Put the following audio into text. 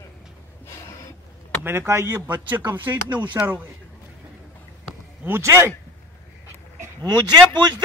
मैंने कहा ये बच्चे कब से इतने होशियार हो गए? मुझे पूछते।